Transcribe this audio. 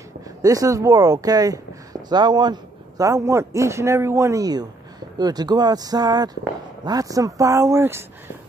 This is war, okay? So I want each and every one of you to go outside, light some fireworks.